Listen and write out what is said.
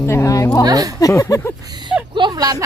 ใจหายพ่อ ความรัน